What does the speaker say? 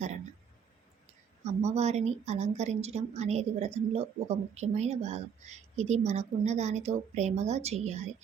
అమ్మవారిని అలంకరించడం అనేది వ్రతంలో ఒక ముఖ్యమైన భాగం. ఇది మనకున్న దానితో ప్రేమగా చెయ్యాలి.